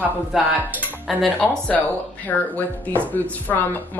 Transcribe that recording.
Top of that, and then also pair it with these boots from